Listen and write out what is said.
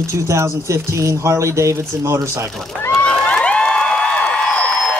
2015 Harley-Davidson motorcycle.